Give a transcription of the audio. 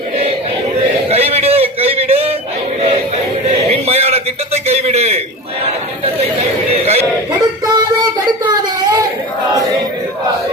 கைவிடு, கைவிடு, மின்மயான திட்டத்தை கைவிடு. கெடுக்காதே, கெடுக்காதே.